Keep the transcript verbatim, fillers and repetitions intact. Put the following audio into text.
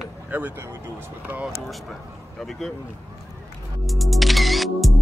Everything we do is with all due respect. Y'all be good? Mm.